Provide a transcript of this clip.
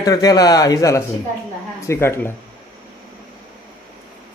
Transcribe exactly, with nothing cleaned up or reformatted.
तर त्याला हे झालं असेल. चिकाटला हा. चिकाटला.